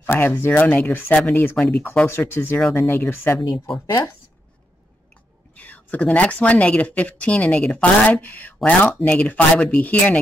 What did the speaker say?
If I have 0, negative 70 is going to be closer to 0 than negative 70 and 4/5. Let's look at the next one, negative 15 and negative 5. Well, negative 5 would be here,